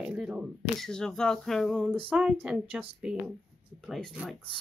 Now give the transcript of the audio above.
Little pieces of Velcro on the side and just being placed like so.